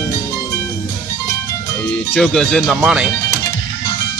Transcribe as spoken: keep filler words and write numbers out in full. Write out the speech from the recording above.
The Joker's in the money.